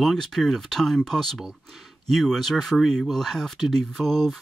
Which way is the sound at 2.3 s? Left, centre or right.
Centre.